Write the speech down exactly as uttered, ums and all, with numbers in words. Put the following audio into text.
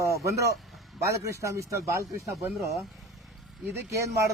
ಬಂದ್ರು ಬಾಲಕೃಷ್ಣ, ಮಿಸ್ಟರ್ ಬಾಲಕೃಷ್ಣ ಬಂದ್ರು. ಇದಕ್ಕೆ ಏನ್ ಮಾಡಿದ್ರು?